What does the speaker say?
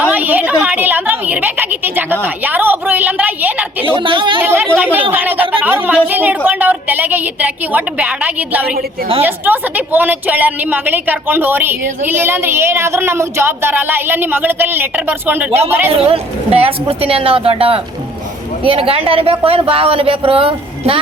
ಅವ ಏನು ಮಾಡಿಲ್ಲ ಅಂದ್ರ ಅವ ಇರ್ಬೇಕಾಗಿತ್ತಿ ಜಾಗಕ್ಕ. ಯಾರೋ ಒಬ್ರು ಇಲ್ಲಂದ್ರ ಏನ್ ಅರ್ತಿದ್ರು? ಎಲ್ಲಾರ್ ಕಣ್ಣಿಗ್ ಕಾಣಕತ್ತಾರ. ಅವ್ರ ಮಗ್ಳಿನ ಹಿಡ್ಕೊಂಡ್ ಅವ್ರ ತಲೆಗೆ ಇತ್ರಕಿ ಒಟ್ ಬ್ಯಾಡಾಗಿದ್ಲ ಅವ್ರಿಗೆ. ಎಷ್ಟೋ ಸತಿ ಫೋನ್ ಹಚ್ಚಿ ಹೇಳ್ಯಾರ, ನಿಮ್ ಮಗಳಿಗೆ ಕರ್ಕೊಂಡ್ ಹೋರಿ, ಇಲ್ಲ ಅಂದ್ರೆ ಏನಾದ್ರೂ ನಮಗ್ ಜವಾಬ್ದಾರ ಅಲ್ಲ, ಇಲ್ಲ ನಿಮ್ ಮಗಳ ಕೈಲಿ ಲೆಟರ್ ಬರ್ಸ್ಕೊಂಡಿರ್ತೇವೆ ಬರೇ. ಡೈವರ್ಸ್ ಕೊಡ್ತೀನಿ ಅಂದವ ದೊಡ್ಡವ. ಏನು ಗಂಡ ಅನ್ಬೇಕು, ಏನು ಬಾವ ಅನ್ಬೇಕು? ನಾ.